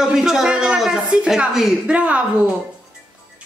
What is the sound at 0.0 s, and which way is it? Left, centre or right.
A woman's voice, centre.